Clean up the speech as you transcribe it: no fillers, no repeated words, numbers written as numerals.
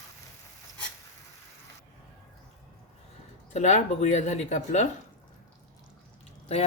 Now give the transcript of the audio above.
चला बघूया झाली का आपलं. तयार.